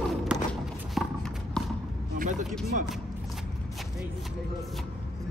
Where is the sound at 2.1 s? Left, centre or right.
Right.